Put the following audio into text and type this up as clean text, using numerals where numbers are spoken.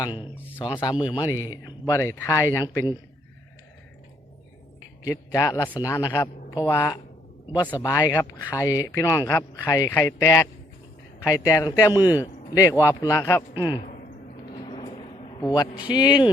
2-3 มื้อมานี่บ่ได้ถ่ายหยังเป็นกิจจลักษณะนะครับ เพราะว่าบ่สบายครับ ไข้พี่น้องครับ ไข้แตก ไข้แตกตั้งแต่มื้อเลขออกพุ้นละครับ ปวดคิง